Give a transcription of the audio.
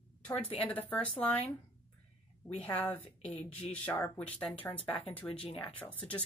Towards the end of the first line, we have a G sharp, which then turns back into a G natural. So just